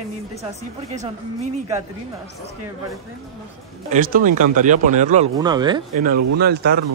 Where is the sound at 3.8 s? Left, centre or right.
Right.